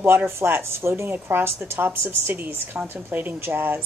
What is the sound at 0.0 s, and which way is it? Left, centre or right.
A woman's voice, right.